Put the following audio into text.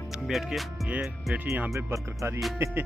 बैठ के ये बैठी यहाँ पे बर्गर खा रही है।